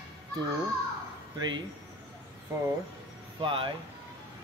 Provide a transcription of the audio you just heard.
2, 3, 4, 5.